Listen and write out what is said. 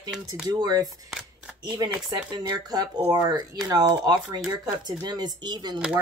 Thing to do, or if even accepting their cup or, you know, offering your cup to them is even